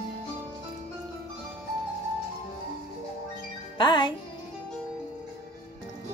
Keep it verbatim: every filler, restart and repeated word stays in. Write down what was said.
Bye!